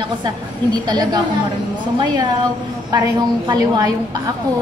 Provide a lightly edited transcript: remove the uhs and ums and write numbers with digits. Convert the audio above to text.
Ako sa hindi talaga ako marunong sumayaw, parehong kaliwa yung paa ko.